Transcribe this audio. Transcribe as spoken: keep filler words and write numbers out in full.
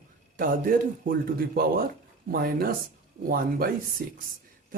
তাদের whole to the power minus one by six.